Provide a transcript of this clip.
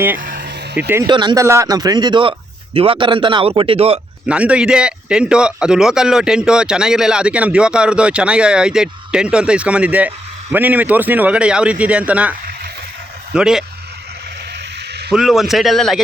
ಈ ಟೆಂಟು ನಂದಲ್ಲ, ನಮ್ಮ ಫ್ರೆಂಡ್ದಿದು, ದಿವಾಕರ್ ಅಂತನ ಅವ್ರು ಕೊಟ್ಟಿದ್ದು. ನಂದು ಇದೆ ಟೆಂಟು, ಅದು ಲೋಕಲ್ಲು ಟೆಂಟು, ಚೆನ್ನಾಗಿರಲಿಲ್ಲ. ಅದಕ್ಕೆ ನಮ್ಮ ದಿವಾಕರ್ದು ಚೆನ್ನಾಗಿ ಐತೆ ಟೆಂಟು ಅಂತ ಇಸ್ಕೊಂಬಂದಿದ್ದೆ. ಬನ್ನಿ, ನಿಮಗೆ ತೋರಿಸ್ತೀನಿ ಒಳಗಡೆ ಯಾವ ರೀತಿ ಇದೆ ಅಂತನ. ನೋಡಿ, ಫುಲ್ಲು ಒಂದು ಸೈಡೆಲ್ಲ ಲಗೇಜ್.